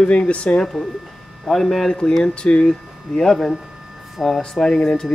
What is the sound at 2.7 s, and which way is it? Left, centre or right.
Speech, centre.